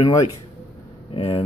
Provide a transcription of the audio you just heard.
Lake, and